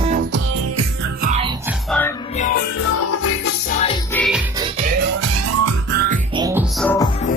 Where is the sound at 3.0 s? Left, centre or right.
Left.